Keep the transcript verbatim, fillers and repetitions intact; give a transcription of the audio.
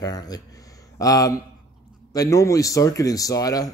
Apparently. Um, they normally soak it in cider.